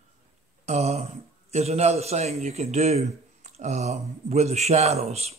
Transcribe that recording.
Is another thing you can do with the shadows.